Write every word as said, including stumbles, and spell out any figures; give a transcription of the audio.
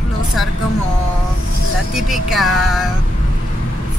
Usar como la típica.